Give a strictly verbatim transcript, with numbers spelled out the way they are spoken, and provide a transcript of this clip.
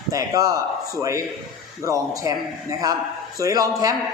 แต่ก็สวยรองแชมป์นะครับ สวยรองแชมป์